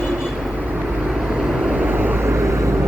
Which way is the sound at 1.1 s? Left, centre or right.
Centre.